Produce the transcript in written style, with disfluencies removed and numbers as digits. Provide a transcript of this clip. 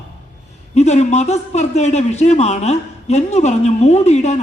ഇതൊരു മതസ്പർദ്ധയുടെ വിഷയമാണ് എന്ന് പറഞ്ഞ് മൂടിയിടാൻ.